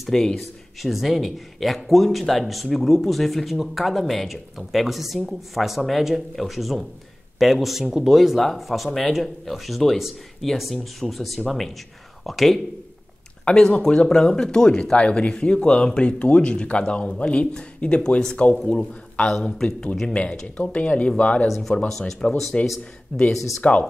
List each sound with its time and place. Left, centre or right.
0.1 s a man's voice: centre
13.5 s a man's voice: centre
20.4 s speech: left
21.6 s a man's voice: centre
22.5 s a man's voice: centre